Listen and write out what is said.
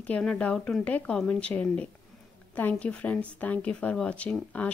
మీకు ఏమైనా డౌట్ ఉంటే కామెంట్ చేయండి. Thank you friends, thank you for watching.